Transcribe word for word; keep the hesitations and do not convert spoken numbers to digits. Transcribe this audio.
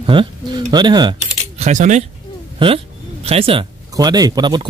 হা, হয় দেহা, খাইছানে? হা, খাইছা? খোৱা দেই, পটাপট।